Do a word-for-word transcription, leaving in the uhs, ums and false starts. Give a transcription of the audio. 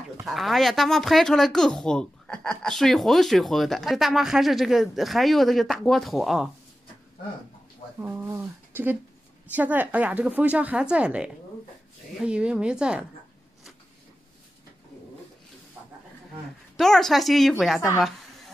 哎呀，大妈拍出来更红，水红水红的。这大妈还是这个，还有这个大锅头啊。嗯。哦，这个现在，哎呀，这个风箱还在嘞，还以为没在了。多少穿新衣服呀，大妈？